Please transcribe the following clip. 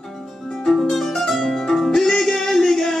Liggéey liggéey.